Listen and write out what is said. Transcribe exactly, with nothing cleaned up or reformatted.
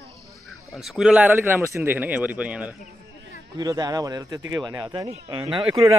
अनि कुहिरो लाएर अलिक राम्रो सिन देखेन क्या वरिपरि यहाँनिर। कुहिरो जान भनेर त्यतिकै भने हो त नि। कुहिरो।